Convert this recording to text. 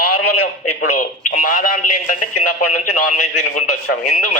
Normal గా ఇప్పుడు మా దాంట్లో ఏంటంటే చిన్నప్పటి నుంచి నాన్ వెజ్ తినుకుంటూ వచ్చాం, హిందూ.